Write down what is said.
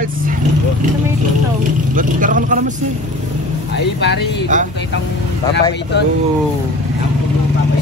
Tomato sauce. Ba't karakal kalamansi? Ay, pare, ha? Ito itang papaitan. Oo. Ang puno.